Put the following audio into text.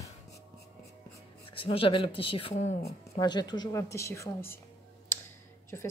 Parce que sinon j'avais le petit chiffon. Moi j'ai toujours un petit chiffon ici. Je fais